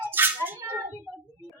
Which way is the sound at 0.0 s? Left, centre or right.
Right.